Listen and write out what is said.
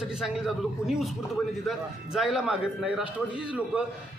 सांगितलं जात होतं, कुणी उत्स्फूर्तपणे तिथं जायला मागत नाही. राष्ट्रवादीचीच लोक.